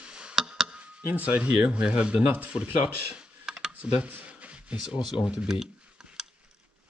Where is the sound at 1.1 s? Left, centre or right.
Right.